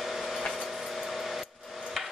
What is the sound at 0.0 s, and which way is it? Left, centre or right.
Vehicle, centre.